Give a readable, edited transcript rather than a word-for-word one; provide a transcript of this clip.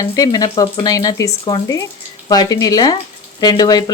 అంటే మినపప్పునైనా తీసుకోండి. వాటిని ఇలా రెండు వైపులా.